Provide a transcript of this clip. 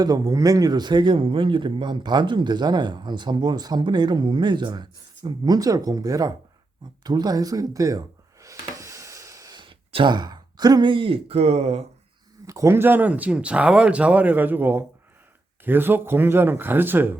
문맹률을 세계 문맹률이 뭐 한 반쯤 되잖아요. 한 3분의 1은 문맹이잖아요. 문자를 공부해라. 둘 다 해석이 돼요. 자, 그러면 공자는 지금 자활 자활 해가지고 계속 공자는 가르쳐요.